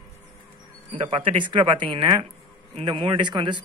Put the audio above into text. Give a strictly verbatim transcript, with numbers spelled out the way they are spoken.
இந்த பத்து டிஸ்கில் பார்த்தீங்கன்னா இந்த மூணு டிஸ்க் வந்து.